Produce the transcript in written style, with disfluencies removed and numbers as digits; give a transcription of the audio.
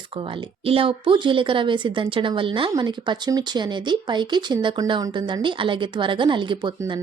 ఇలా ఉప్పు జీలకర్ర వేసి దంచడం వలన మనకి పచ్చిమిర్చి అనేది పైకి చిందకుండా ఉంటుందండి. అలాగే త్వరగా నలిగిపోతుంది.